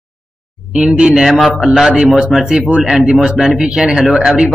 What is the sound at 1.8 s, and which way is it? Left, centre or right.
Speech, right.